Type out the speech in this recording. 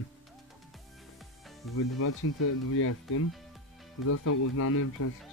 W 2020 został uznany przez